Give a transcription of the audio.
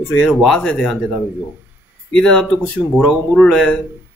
그래서 얘는 what에 대한 대답이죠. 이 대답 듣고 싶으면 뭐라고 물을래?